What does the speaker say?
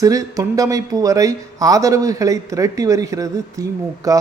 சிறு தொண்டமைப்பு வரை ஆதரவுகளை திரட்டி வருகிறது திமுக.